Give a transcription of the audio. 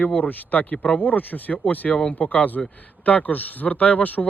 Ліворуч, так і праворуч. Ось я вам показую. Також звертаю вашу увагу.